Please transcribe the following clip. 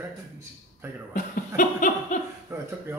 He said, take it away. So it took me